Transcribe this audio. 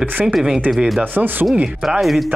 Que sempre vem em TV da Samsung, para evitar